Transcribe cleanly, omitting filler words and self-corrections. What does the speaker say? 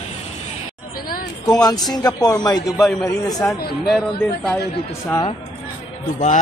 Kung ang Singapore may Dubai Marina Sand, meron din tayo dito sa Dubai.